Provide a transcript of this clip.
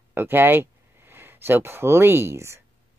Okay? So please.